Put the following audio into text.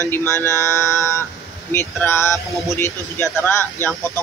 Di mana mitra pengemudi itu sejahtera, yang potong.